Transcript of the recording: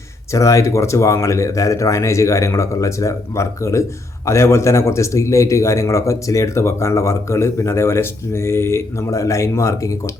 ചെറുതായിട്ട് കുറച്ച് ഭാഗങ്ങളിൽ, അതായത് ഡ്രൈനേജ് കാര്യങ്ങളൊക്കെ ഉള്ള ചില വർക്കുകൾ, അതേപോലെ തന്നെ കുറച്ച് സ്ട്രീറ്റ് ലൈറ്റ് കാര്യങ്ങളൊക്കെ ചിലയിടത്ത് വെക്കാനുള്ള വർക്കുകൾ, പിന്നെ അതേപോലെ നമ്മുടെ ലൈൻ മാർക്കിങ്.